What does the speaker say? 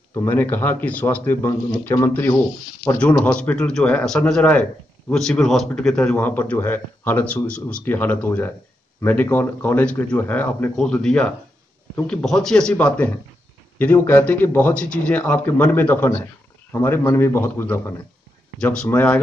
तो मैंने कहा कि स्वास्थ्य मुख्यमंत्री हो और जोन हॉस्पिटल जो है ऐसा नजर आए वो सिविल हॉस्पिटल के तरह वहाँ पर जो है हालत उसकी हालत हो जाए। मेडिकल कॉलेज के जो है आपने खोल तो दिया, क्योंकि बहुत सी ऐसी बातें हैं। यदि वो कहते हैं कि बहुत सी चीज़ें आपके मन में दफन है, हमारे मन में बहुत कुछ दफन है, जब समय आएगा।